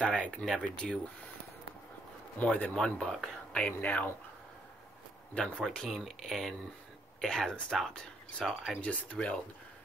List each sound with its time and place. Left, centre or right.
0.0 s speech: centre
0.8 s speech: centre
2.3 s speech: centre
3.8 s speech: left
5.3 s speech: centre
5.9 s speech: centre